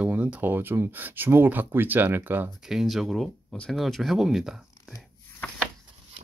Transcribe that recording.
경우는 더 좀 주목을 받고 있지 않을까 개인적으로 생각을 좀 해봅니다. 네.